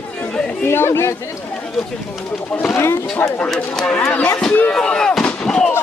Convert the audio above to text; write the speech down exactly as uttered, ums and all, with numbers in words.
Il est anglais. Ah, merci.